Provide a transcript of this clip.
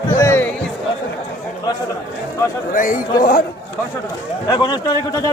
তোরা এই কর।